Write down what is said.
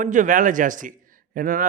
கொஞ்சம் வேலை ஜாஸ்தி. என்னென்னா